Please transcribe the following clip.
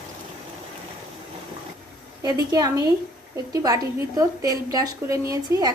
এদিকে আমি একটি বাটির ভিতর তেল ব্রাশ করে নিয়েছি।